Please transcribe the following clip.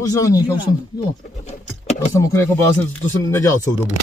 Už zeleník, já už jsem, jo. Já jsem mokrý jako blázen, to jsem nedělal celou dobu.